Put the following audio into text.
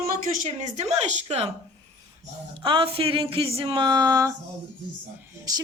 Köşemiz değil mi aşkım? Aferin kızıma.